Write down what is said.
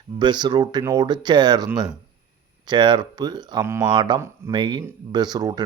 Bus റൂട്ടിനോട് ചേർന്ന്, Cherpu Ammadam main bus.